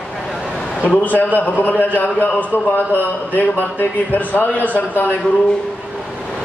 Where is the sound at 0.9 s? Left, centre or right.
Left.